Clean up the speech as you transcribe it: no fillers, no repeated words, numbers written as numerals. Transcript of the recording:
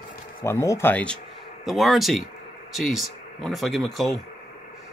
One more page. The warranty. Jeez, I wonder if I give them a call.